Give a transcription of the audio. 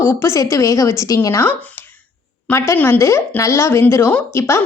உப்பு சேர்த்து வேக வச்சிட்டிங்கன்னா மட்டன் வந்து நல்லா வெந்துடும். இப்போ